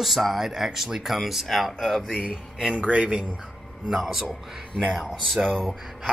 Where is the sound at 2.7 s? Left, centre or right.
Right.